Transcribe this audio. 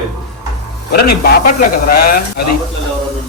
ఒరే నీ బాపట్ల కదరా అది.